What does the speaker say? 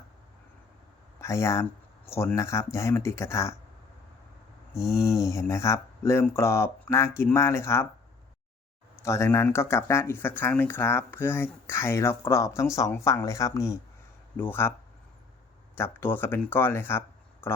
พยายามคนนะครับ อย่าให้มันติดกระทะ นี่เห็นไหมครับ เริ่มกรอบน่ากินมากเลยครับ ต่อจากนั้นก็กลับด้านอีกสักครั้งหนึ่งครับ เพื่อให้ไข่เรากรอบทั้งสองฝั่งเลยครับนี่ ดูครับ จับตัวกันเป็นก้อนเลยครับ